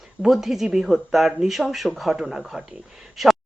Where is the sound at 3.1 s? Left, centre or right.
Centre.